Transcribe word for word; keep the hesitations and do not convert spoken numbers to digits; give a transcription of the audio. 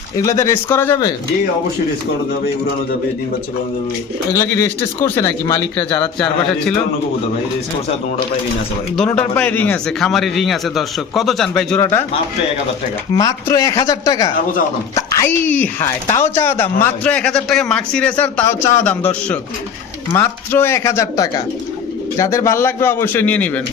এগুলাতে রেস করা যাবে? জি অবশ্যই রেস করা যাবে, উড়ানো যাবে, ডিম বাচ্চা করানো যাবে। এগুলা কি রেস টেস করছে নাকি মালিকরা যারা চার বাসা ছিল? কবুতর ভাই, রেস করছে, আর দোনোটার পায়ে রিং আছে ভাই। দোনোটার পায়ে রিং আছে, খামারি রিং আছে। দর্শক, কত চান ভাই জোড়াটা? মাত্র এক হাজার টাকা। মাত্র এক হাজার টাকা। তারপর চাওয়া দাম। আই হায়, তাও চাওয়া দাম মাত্র এক হাজার টাকা। মাক্সি রেসার, তাও চাওয়া দাম দর্শক, মাত্র এক হাজার টাকা। যাদের ভাল লাগবে অবশ্যই নিয়ে নেবেন।